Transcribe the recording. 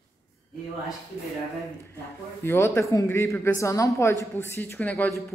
Eu acho que melhor vai dar por. E outra com gripe, a pessoa não pode ir pro sítio com negócio de